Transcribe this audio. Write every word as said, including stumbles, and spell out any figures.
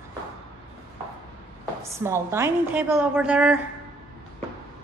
Small dining table over there.